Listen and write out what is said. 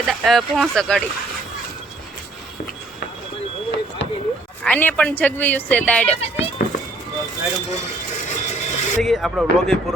પહોંચ ગળી. આને પણ જગવ્યું છે દાડમ. આપણો વ્લોગ પૂરો.